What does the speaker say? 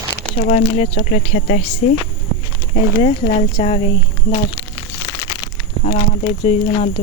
সবাই মিলে চকলেট খেতে আসছি। এই যে লাল চা, এই ধর। আর আমাদের দুইজনের।